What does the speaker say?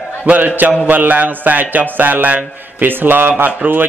វិលចុះវិលឡើង សាចុះសាឡើង វាស្លងអត់រួច។